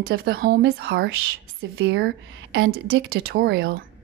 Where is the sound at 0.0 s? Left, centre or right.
Right.